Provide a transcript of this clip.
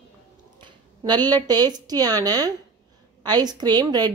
நல்ல டேஸ்டியான ice cream ready.